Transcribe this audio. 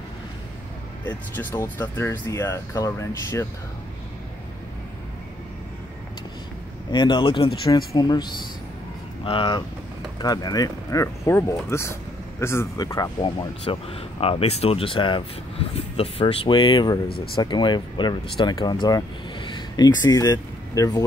It's just old stuff. There's the Kylo Ren ship. And looking at the Transformers, God, man, they're horrible. This is the crap Walmart. So they still just have the first wave, or is it second wave, whatever the Stunticons are. And you can see that they're void.